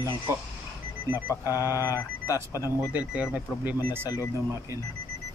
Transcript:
Lang po. Napaka taas pa ng model pero may problema na sa loob ng makina.